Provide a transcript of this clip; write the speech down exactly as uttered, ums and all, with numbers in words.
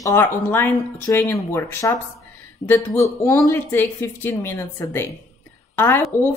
Are online training workshops that will only take fifteen minutes a day. I